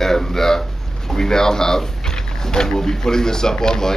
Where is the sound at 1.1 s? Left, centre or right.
Left.